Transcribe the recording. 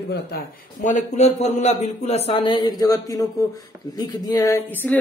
बनाता है। Molecular formula बिल्कुल आसान है, एक जगह तीनों को लिख दिए हैं, इसलिए।